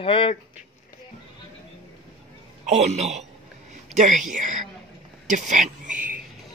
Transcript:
Hurt. Oh no, they're here. Defend me.